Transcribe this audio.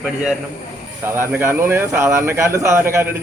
പഠിച്ച കാരണം. സാധാരണക്കാരൻ പറഞ്ഞാൽ സാധാരണക്കാരന്റെ സാധാരണക്കാരുടെ.